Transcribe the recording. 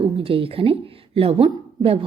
অনুযায়ী এখানে লবণ ব্যবহার।